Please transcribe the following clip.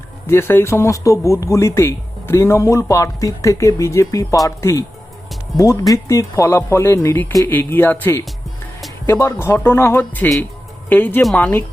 যে সেই সমস্ত বুথগুলিতেই তৃণমূল প্রার্থীর থেকে বিজেপি প্রার্থী বুথ ভিত্তিক ফলাফলের নিরিখে এগিয়ে আছে। এবার ঘটনা হচ্ছে, এই যে মানিক।